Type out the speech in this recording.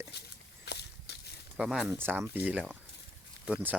ประมาณ 3 ปีแล้ว ต้นเสา